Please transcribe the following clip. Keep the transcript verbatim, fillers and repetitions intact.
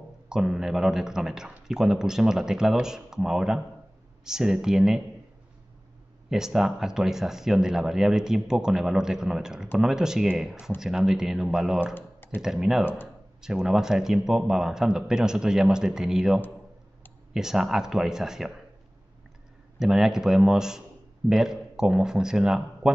con el valor del cronómetro. Y cuando pulsemos la tecla dos, como ahora, se detiene esta actualización de la variable tiempo con el valor del cronómetro. El cronómetro sigue funcionando y teniendo un valor determinado. Según avanza el tiempo va avanzando, pero nosotros ya hemos detenido esa actualización. De manera que podemos ver cómo funciona cuando